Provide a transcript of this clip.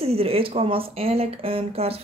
Die eruit kwam was eigenlijk een kaart.